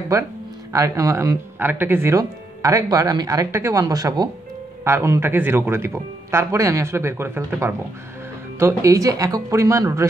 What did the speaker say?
একবার, আর আরেকটাকে 0, আরেকবার আমি আরেকটাকে 1 বসাবো আর অন্যটাকে 0 করে দিব, তারপরে আমি আসলে বের করে ফেলতে পারবো। তো এই যে একক পরিমাণ।